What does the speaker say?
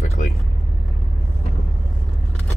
Quickly.